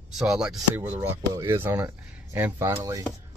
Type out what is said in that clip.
So I like to see where the Rockwell is on it. And finally,